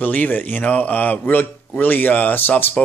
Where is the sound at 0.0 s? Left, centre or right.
Left.